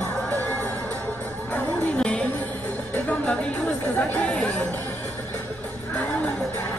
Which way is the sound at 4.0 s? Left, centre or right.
Centre.